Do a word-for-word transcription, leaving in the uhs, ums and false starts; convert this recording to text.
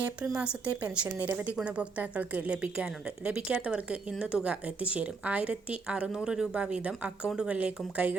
April മാസത്തെ pension നിരവധി ഗുണഭോക്താക്കൾക്ക് ലഭിക്കാനുണ്ട്. ലഭിക്കാത്തവർക്ക് ഇന്ന് തുക എത്തിച്ചേരും. ആയിരത്തി അറുന്നൂറ് രൂപ വീതം അക്കൗണ്ടുകളിലേക്കും കൈകളിലേക്കും.